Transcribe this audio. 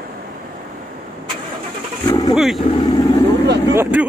Ui. Aduh.